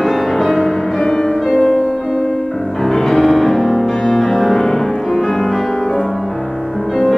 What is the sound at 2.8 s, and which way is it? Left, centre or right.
Music, centre.